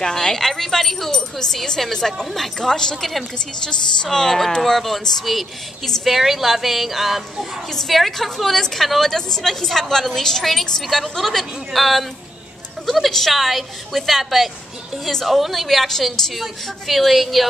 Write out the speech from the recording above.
Guy. Everybody who sees him is like, oh my gosh, look at him, because he's just so adorable and sweet. He's very loving. He's very comfortable in his kennel. It doesn't seem like he's had a lot of leash training, so we got a little bit shy with that, but his only reaction to feeling,